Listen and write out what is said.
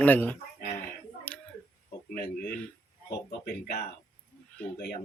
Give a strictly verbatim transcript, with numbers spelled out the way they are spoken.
หนึ่ง อ่า หกหนึ่งหรือหกก็เป็นเก้า ปู่ก็ยัง